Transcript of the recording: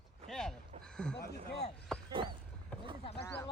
ખેર. બધી ખેર. ખેર. બધી શાબાશી.